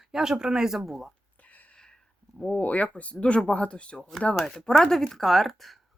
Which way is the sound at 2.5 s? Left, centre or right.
Left.